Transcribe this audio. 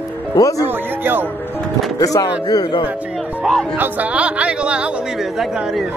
Was it? Bro, yo. It sounds good though. I'm sorry, I ain't gonna lie, I would leave it exactly how it is.